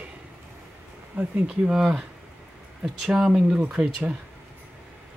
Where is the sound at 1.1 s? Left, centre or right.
Right.